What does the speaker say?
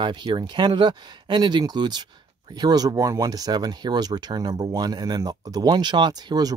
Here in Canada, and it includes Heroes Reborn 1 to 7, Heroes Return number 1, and then the one-shots, Heroes